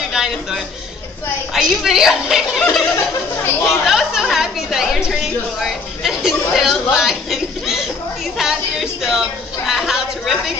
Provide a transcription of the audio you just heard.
Dinosaur. Are you videoing? He's oh so happy that you're turning 4 and his tail's wagging. He's happier still at how terrific.